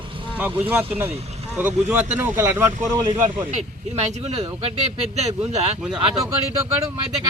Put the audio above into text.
మా గుజమాత్ ఉన్నది. ఒక గుజమాత్తను ఒక అటు పట్టుకోరు, ఒకరు ఇటు పట్టుకోరు. ఇది మంచిగా ఉండదు. ఒకటే పెద్ద గుంజ, గుంజ. అటొక్కడు ఇటొక్కడు మధ్య.